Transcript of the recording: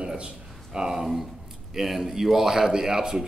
Minutes. And you all have the absolute.